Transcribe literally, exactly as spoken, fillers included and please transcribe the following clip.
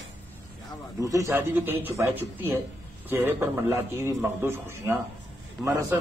दूसरी शादी भी कहीं छुपाए छुपती है। चेहरे पर मंडलाती हुई मखदूश खुशियां मरसत।